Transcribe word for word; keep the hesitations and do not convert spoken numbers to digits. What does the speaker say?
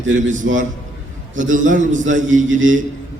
Var. Kadınlarımızla ilgili.